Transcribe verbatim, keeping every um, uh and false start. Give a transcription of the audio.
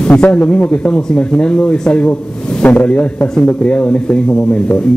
Quizás lo mismo que estamos imaginando es algo que en realidad está siendo creado en este mismo momento. Y